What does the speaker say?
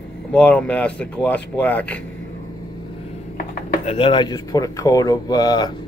Modelmaster Gloss Black. And then I just put a coat of